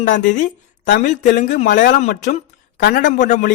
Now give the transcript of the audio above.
2ஆம் தேதி தமிழ், தெலுங்கு, மலையாளம் மற்றும் கன்னடம் போன்ற மொழி.